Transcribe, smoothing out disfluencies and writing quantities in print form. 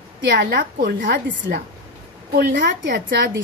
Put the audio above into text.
त्याला कोल्हा दिसला. कोल्हा त्याच्या.